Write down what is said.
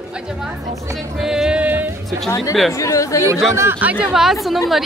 Acaba seçilecek mi? Seçildik bile. Hocam seçildik. Acaba sunumları